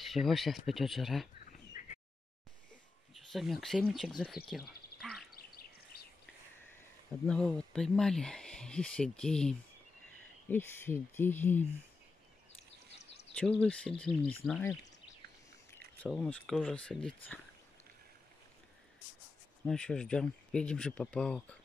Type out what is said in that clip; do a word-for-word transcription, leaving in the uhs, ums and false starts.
Всего сейчас пойдет жара. Что, Санек, семечек захотела? Да. Одного вот поймали и сидим. И сидим. Чего вы сидим, не знаю. Солнышко уже садится. Мы еще ждем. Видим же поплавок.